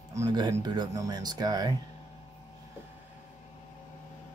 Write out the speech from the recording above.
I'm going to go ahead and boot up No Man's Sky.